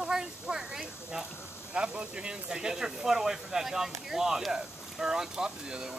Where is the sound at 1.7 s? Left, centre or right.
Right.